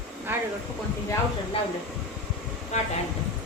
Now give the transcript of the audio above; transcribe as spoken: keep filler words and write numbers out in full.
आडगं ठोकून ते हे औषध लावलं, काटा आलं.